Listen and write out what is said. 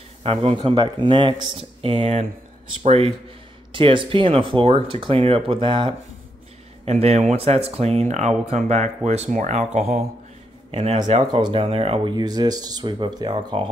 I'm going to come back next and spray TSP in the floor to clean it up with that. And then once that's clean, I will come back with some more alcohol. And as the alcohol is down there, I will use this to sweep up the alcohol.